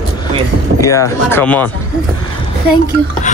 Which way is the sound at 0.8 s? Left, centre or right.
Centre.